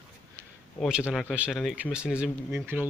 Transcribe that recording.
O açıdan arkadaşlar, hani kümesinizi mümkün.